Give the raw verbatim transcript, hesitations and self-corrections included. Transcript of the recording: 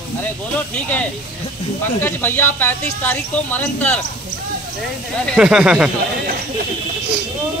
अरे बोलो ठीक है। पंकज भैया पैंतीस तारीख को मरंतर।